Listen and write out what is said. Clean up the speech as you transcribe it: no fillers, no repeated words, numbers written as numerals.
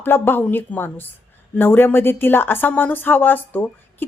आपला भावनिक माणूस. नवऱ्यामध्ये तिला असा माणूस हवा असतो की.